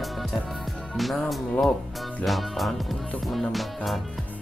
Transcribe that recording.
Pencet 6 log 8 untuk menambahkan.